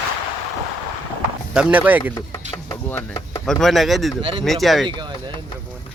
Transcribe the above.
તમને કોઈએ કીધું? ભગવાને. ભગવાને કહી દીધું નીચે આવી. નરેન્દ્ર મોદી.